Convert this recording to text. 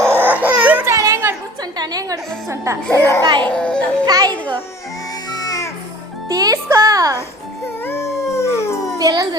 కూర్చో, నేను కూడా కూర్చుంటా, నేను కూడా కూర్చుంటా. ఇదిగో కాయ, కాయ ఇదిగో తీసుకో. పిల్లలు.